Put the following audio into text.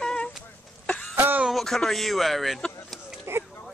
Oh, and what colour are you wearing?